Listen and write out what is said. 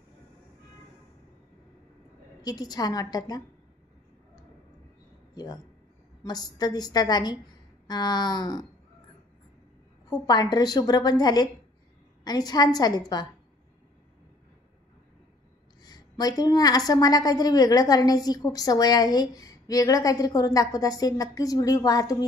किती छान वाटतात ना, हे बघा मस्त दिसतात आणि खूप पांढरे शुभ्र पण झालेत आणि छान झालेत पहा. मैत्रिणी, असं मला काहीतरी वेगळं करण्याची खूप सवय आहे, वेगळं काहीतरी करून दाखवत असते. नक्कीच व्हिडिओ पहा तुम्ही.